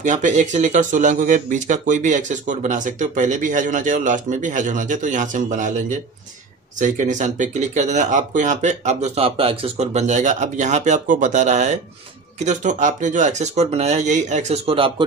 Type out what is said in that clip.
यहाँ पे 1 से लेकर 16 अंकों के बीच का कोई भी एक्सेस कोड बना सकते हो। पहले भी हैश होना चाहिए और लास्ट में भी हैश होना चाहिए। तो यहाँ से हम बना लेंगे, सही के निशान पे क्लिक कर देना आपको यहाँ पे। अब दोस्तों आपका एक्सेस कोड बन जाएगा। अब यहाँ पे आपको बता रहा है कि दोस्तों आपने जो एक्सेस कोड बनाया है यही एक्सेस कोड आपको